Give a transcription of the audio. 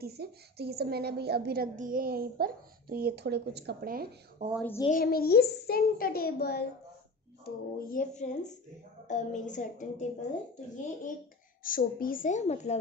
से। तो ये सब मैंने अभी अभी रख दी है यहीं पर। तो ये थोड़े कुछ कपड़े हैं और ये है मेरी सेंटर टेबल। तो ये फ्रेंड्स मेरी सेंटर टेबल है। तो ये एक शो पीस है, मतलब।